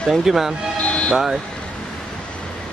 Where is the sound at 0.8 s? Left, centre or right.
Left.